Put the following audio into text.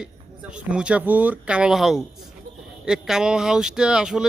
মুছাপুর কাবাব house. এই কাবাব হাউসটা আসলে